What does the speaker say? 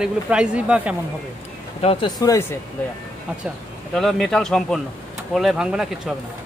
এগুলো প্রাইসই বা কেমন হবে? এটা হচ্ছে সুরাই সেট ভাইয়া। আচ্ছা, এটা হলো মেটাল সম্পূর্ণ, পড়লে ভাঙবে না, কিচ্ছু হবে না।